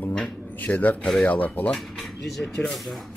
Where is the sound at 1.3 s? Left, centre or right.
Left.